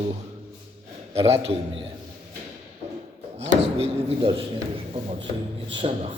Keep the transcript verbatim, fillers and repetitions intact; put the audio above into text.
Ratuj mnie. Ale widocznie już pomocy nie trzeba.